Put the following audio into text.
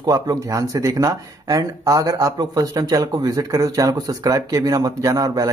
को आप लोग ध्यान से देखना। एंड अगर आप लोग first time channel को विजिट करें तो चैनल को सब्सक्राइब किए बिना मत जाना और बेल।